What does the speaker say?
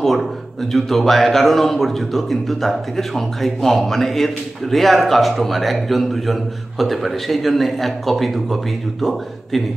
জুতো বা 11 নম্বর জুতো কিন্তু তার থেকে সংখ্যায় কম, মানে এর রেয়ার কাস্টমার একজন দুজন হতে পারে, সেই জন্যে এক কপি দু কপি জুতো তিনি।